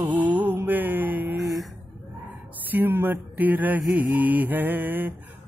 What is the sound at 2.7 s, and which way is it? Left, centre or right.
Mantra, right.